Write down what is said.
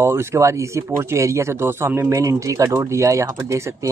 और उसके बाद इसी पोर्च एरिया से दोस्तों हमने मेन एंट्री का डोर दिया है। यहाँ पर देख सकते हैं।